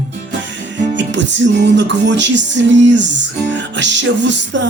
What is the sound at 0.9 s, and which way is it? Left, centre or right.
Music, right.